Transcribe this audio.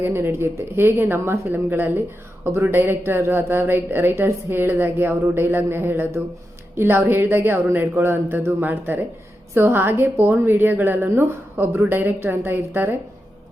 ನಡೆಯುತ್ತೆ. ಹೇಗೆ ನಮ್ಮ ಫಿಲಮ್ಗಳಲ್ಲಿ ಒಬ್ಬರು ಡೈರೆಕ್ಟರ್ ಅಥವಾ ರೈಟರ್ಸ್ ಹೇಳಿದಾಗೆ ಅವರು ಡೈಲಾಗ್ನ ಹೇಳೋದು, ಇಲ್ಲ ಅವ್ರು ಹೇಳ್ದಾಗೆ ಅವರು ನಡ್ಕೊಳ್ಳೋ ಅಂಥದ್ದು ಮಾಡ್ತಾರೆ. ಸೊ ಹಾಗೆ ಪೋರ್ನ್ ವಿಡಿಯೋಗಳಲ್ಲೂ ಒಬ್ಬರು ಡೈರೆಕ್ಟರ್ ಅಂತ ಇರ್ತಾರೆ.